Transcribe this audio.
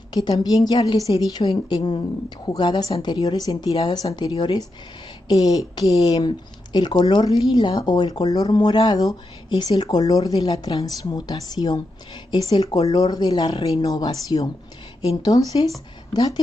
Que también ya les he dicho en jugadas anteriores, en tiradas anteriores, que el color lila o el color morado es el color de la transmutación, es el color de la renovación. Entonces, date